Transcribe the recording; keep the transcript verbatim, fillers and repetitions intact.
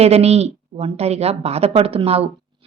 లేదని ఒంటరిగా బాధపడుతున్నావు.